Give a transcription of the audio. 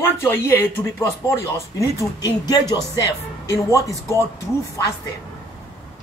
Want your year to be prosperous, you need to engage yourself in what is called true fasting.